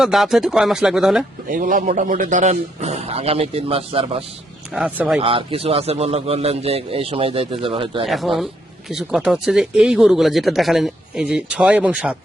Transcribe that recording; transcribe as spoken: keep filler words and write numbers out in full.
দাঁত হইতে কয় মাস লাগবে তাহলে? এগুলা মোটামুটি ধরেন আগামী তিন মাস চার মাস। আচ্ছা ভাই, আর কিছু আছে মনে করলেন যে এই সময় যাইতে যাবে হয়তো এক এখন কিছু কথা হচ্ছে যে এই গরুগুলো যেটা দেখালেন, এই যে ছয় এবং সাত।